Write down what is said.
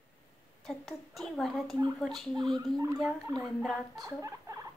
Ciao a tutti, guardate i miei porcini d'India, li ho in braccio.